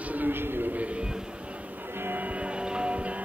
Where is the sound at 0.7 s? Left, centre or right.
Right.